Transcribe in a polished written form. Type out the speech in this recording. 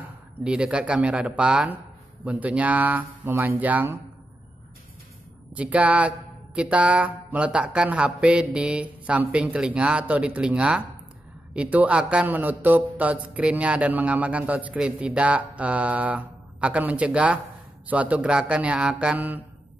Di dekat kamera depan, bentuknya memanjang. Jika kita meletakkan HP di samping telinga atau di telinga, itu akan menutup touchscreen-nya dan mengamankan touchscreen, tidak akan mencegah suatu gerakan yang akan